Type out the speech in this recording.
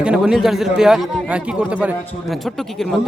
এখানে নীল জার্সির প্লেয়ার কি করতে পারে ছোট্ট কিকের মাধ্যমে।